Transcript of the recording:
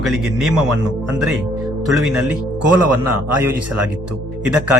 ಗಳಿಗೆ ನೇಮವನ್ನು ಅಂದರೆ ತುಳುವಿನಲ್ಲಿ ಕೋಲವನ್ನ ಆಯೋಜಿಸಲಾಗಿತ್ತು. ಇದಕ್ಕಾಗಿ.